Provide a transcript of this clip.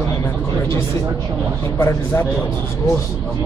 Momento, como eu disse, tem que parabenizar todos os gols.